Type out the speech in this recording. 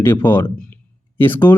24। School.